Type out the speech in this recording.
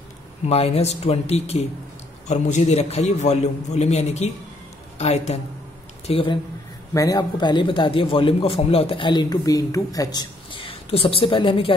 minus 20K, और मुझे दे रखा है ये वॉल्यूम, वॉल्यूम यानी कि आयतन। ठीक है फ्रेंड, मैंने आपको पहले ही बता दिया वॉल्यूम का फॉर्मूला होता है L into B into H। तो सबसे पहले हमें क्या